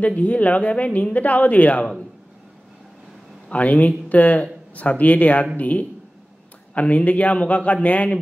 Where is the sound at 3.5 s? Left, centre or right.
Left.